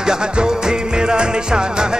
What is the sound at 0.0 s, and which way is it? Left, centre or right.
Music, right.